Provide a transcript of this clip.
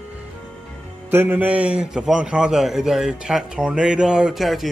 Then the name, the fun concept is a tornado tag team.